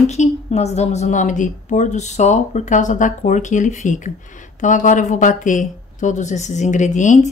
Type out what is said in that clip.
Nós damos o nome de pôr do sol por causa da cor que ele fica. Então agora eu vou bater todos esses ingredientes.